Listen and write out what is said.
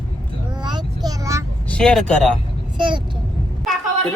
Like केला. Share करा. Share केला.